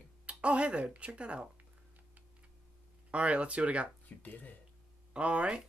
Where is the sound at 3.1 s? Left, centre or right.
Right.